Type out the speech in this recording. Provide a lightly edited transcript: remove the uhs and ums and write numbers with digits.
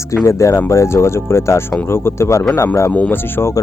স্ক্রিনে দেওয়া নাম্বারে যোগাযোগ করে তা সংগ্রহ করতে পারবেন। আমরা মৌমাছি সহকারে।